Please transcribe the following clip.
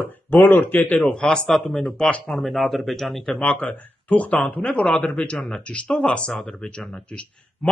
Բոլոր կետերով հաստատում են ու պաշտպանում են Ադրբեջանին, թե ՄԱԿ-ը թուղթ ա ընդունել, որ Ադրբեջանն է ճիշտ։ Ո՞վ ասա Ադրբեջանն է ճիշտ։